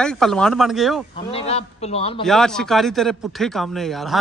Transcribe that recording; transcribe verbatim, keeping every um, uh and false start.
पहलवान बन गए हो। हमने कहा पहलवान बन। यार, शिकारी तेरे पुट्ठे काम ने यार।